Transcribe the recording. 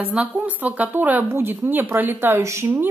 Знакомство, которое будет не пролетающим мимо.